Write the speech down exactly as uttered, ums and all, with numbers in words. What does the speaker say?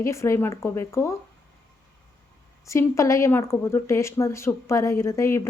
Fry ಮಾಡ್ಕೋಬೇಕು. ಸಿಂಪಲ್ಲಾಗೆ ಮಾಡ್ಕೋಬೋದು, taste ಮಾತ್ರ ಸೂಪರಾಗಿರುತ್ತೆ. ಈ.